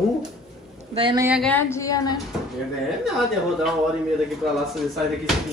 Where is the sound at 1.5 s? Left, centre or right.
Centre.